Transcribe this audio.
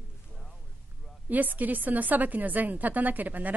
イエス・キリストの裁きの座に立たなければなら